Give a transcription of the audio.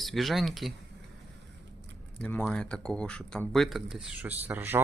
Свіженькі. Немає такого, що там бито, десь щось ржаве.